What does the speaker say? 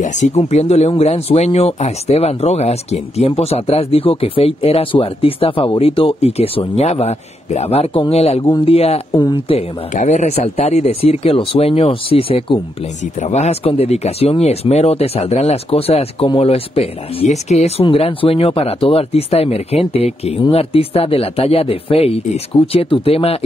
Y así cumpliéndole un gran sueño a Esteban Rojas, quien tiempos atrás dijo que Feid era su artista favorito y que soñaba grabar con él algún día un tema. Cabe resaltar y decir que los sueños sí se cumplen. Si trabajas con dedicación y esmero, te saldrán las cosas como lo esperas. Y es que es un gran sueño para todo artista emergente que un artista de la talla de Feid escuche tu tema.